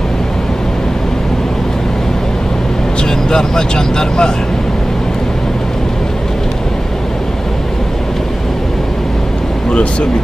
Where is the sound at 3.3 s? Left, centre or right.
Centre.